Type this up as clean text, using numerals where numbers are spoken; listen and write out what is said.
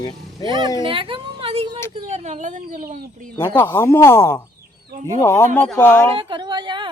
நகமும் அதிகமா இருக்குது, வேற நல்லதுன்னு சொல்லுவாங்க அப்படி. நகை ஆமா, ஐயோ ஆமாப்பா. கருவாயா.